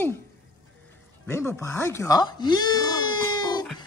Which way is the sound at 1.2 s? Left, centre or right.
Centre.